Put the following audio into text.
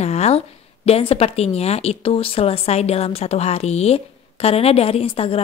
Dan sepertinya itu selesai dalam satu hari karena dari Instagram.